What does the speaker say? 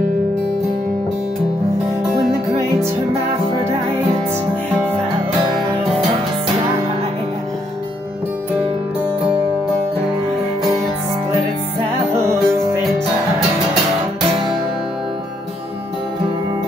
When the great hermaphrodite fell from the sky, it split itself in two.